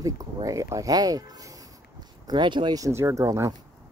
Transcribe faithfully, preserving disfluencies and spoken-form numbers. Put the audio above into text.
It'd be great. Like, hey, congratulations, you're a girl now.